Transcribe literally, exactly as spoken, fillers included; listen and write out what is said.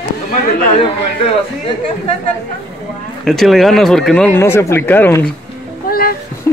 Échenle ganas porque no, no se aplicaron. Hola.